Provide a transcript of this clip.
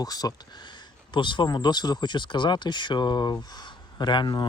200. По своєму досвіду хочу сказати, що реально.